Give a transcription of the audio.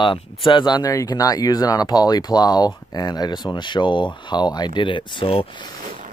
It says on there you cannot use it on a poly plow, and I just want to show how I did it. So